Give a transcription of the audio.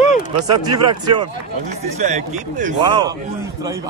Was sagt die Fraktion? Was ist das für ein Ergebnis? Wow.